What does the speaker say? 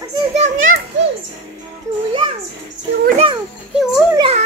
Diulang lagi. Diulang, diulang, diulang.